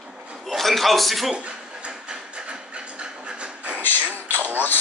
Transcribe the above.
我很好，师傅。